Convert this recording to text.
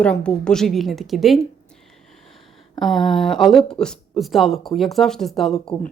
Вчора був божевільний такий день, але здалеку, як завжди, здалеку.